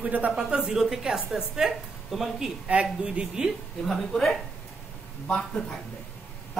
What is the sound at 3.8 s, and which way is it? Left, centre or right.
Speech, centre.